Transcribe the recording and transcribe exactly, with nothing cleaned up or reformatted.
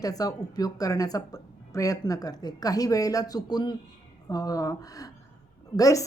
त्याचा उपयोग करण्याचा प प्रयत्न करते. काही वेळेला चुकून गैर.